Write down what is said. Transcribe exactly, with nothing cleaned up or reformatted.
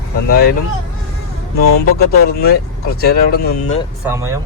എന്തായാലും നോമ്പൊക്കെ തുറന്ന് കുറച്ചു നേരം അവിടെ നിന്ന് സമയം.